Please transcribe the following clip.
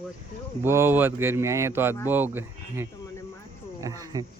બહુ જ ગરમી અહીંયા તો આજ બહુ. મને માથું.